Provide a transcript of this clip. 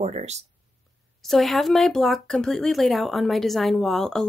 Borders. So I have my block completely laid out on my design wall.